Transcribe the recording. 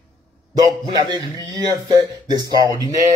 Donc, vous n'avez rien fait d'extraordinaire.